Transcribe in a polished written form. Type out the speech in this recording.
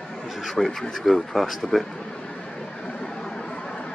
Just wait for it to go past a bit.